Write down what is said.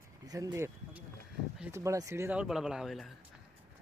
संदीप, अरे तो बड़ा सीढ़ी और बड़ा बड़ा आवेला।